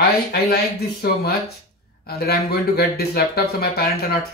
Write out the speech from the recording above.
I like this so much that I'm going to get this laptop, so my parents are not